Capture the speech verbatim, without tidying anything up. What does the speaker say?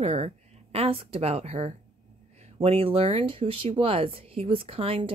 Asked about her. When he learned who she was, he was kind to